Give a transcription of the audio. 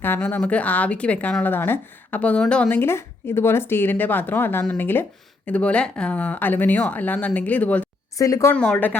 കാരണം നമുക്ക് ആവിക്ക് വെക്കാനുള്ളതാണ്. അപ്പോൾ അതുകൊണ്ട് ഒന്നെങ്കിൽ ഇതുപോലെ സ്റ്റീലിന്റെ പാത്രമോ അല്ലാന്നുണ്ടെങ്കിൽ ഇതുപോലെ അലുമിനിയോ അല്ലാന്നുണ്ടെങ്കിൽ ഇതുപോലെ സിലിക്കോൺ മോൾഡൊക്കെ.